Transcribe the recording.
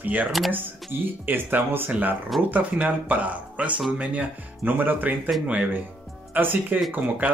Viernes y estamos en la ruta final para WrestleMania número 39. Así que como cada